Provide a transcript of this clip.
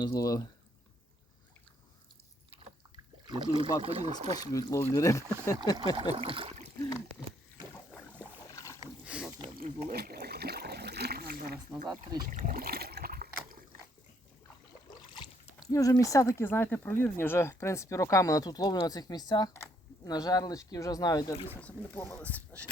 Зловили. Є дуже багато різних способів ловлі риби. Воно треба зловити. Нам зараз назад трішки. Є вже місця такі, знаєте, провірені, вже, в принципі, роками на тут ловлю на цих місцях. На жерлички вже знають, де дійсно собі не поламалися.